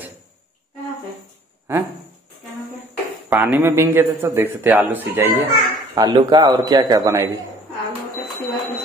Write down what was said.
कहाँ से? हैं? पानी में भींग गए थे तो देख सकते हैं आलू सिजाइए आलू का। और क्या क्या बनाएगी? आलू का।